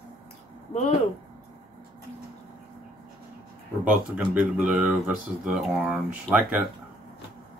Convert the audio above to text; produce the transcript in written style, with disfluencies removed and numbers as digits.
Blue. We're both going to be the blue versus the orange. Like it.